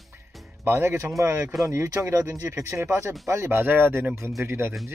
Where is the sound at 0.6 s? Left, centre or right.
Right.